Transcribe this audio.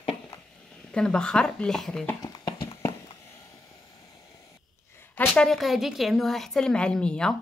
كنبخر الحرير. هاد الطريقة هذه كيعملوها حتى المعلميه.